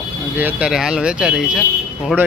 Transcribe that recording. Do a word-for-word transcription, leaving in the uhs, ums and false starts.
જે અત્યારે હાલ વેચાઈ રહી છે. ઘોડો.